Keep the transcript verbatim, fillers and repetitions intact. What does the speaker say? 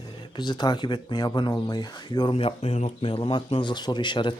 Bizi takip etmeyi, abone olmayı, yorum yapmayı unutmayalım. Aklınıza soru işareti.